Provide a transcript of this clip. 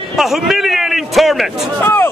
A humiliating torment.